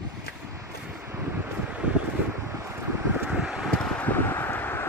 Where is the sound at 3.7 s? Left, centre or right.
Centre.